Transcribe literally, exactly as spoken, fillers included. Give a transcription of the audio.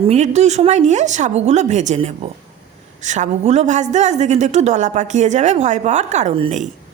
Minute দুই সময় নিয়ে সাবুগুলো ভেজে নেব। সাবুগুলো ভাজতে ভাজতে কিন্তু একটু দলা পাকিয়ে যাবে, ভয় পাওয়ার কারণ নেই।